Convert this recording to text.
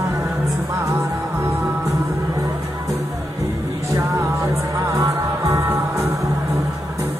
Maraman.